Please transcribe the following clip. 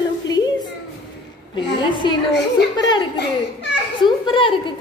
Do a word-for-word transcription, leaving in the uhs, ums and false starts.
Please please Seenu, சூப்பரா இருக்குது, சூப்பரா இருக்கு.